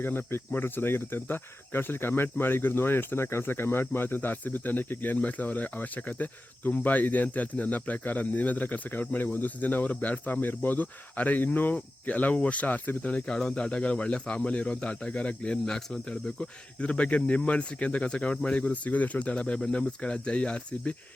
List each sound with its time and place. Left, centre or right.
0.0 s speech: left
13.1 s speech: centre